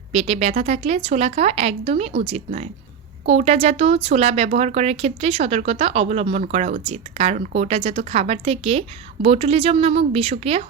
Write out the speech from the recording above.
পেটে ব্যথা থাকলে ছোলা খাওয়া একদমই উচিত নয়। কৌটাজাত ছোলা ব্যবহার করার ক্ষেত্রে সতর্কতা অবলম্বন করা উচিত, কারণ কৌটাজাত খাবার থেকে বোটুলিজম নামক বিষক্রিয়া।